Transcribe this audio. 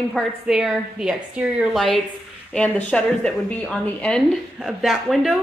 Parts there, the exterior lights, and the shutters that would be on the end of that window.